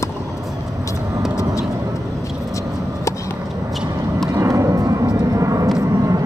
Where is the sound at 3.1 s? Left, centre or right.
Left.